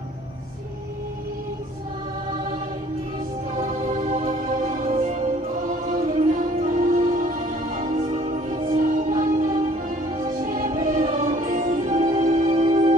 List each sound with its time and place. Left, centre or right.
3.5 s music: right